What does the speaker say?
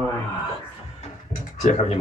Всех обнимаю.